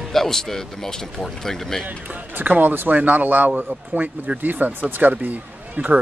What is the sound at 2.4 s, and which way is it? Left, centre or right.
Speech, right.